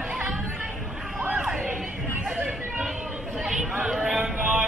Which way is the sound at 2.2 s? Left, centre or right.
Centre.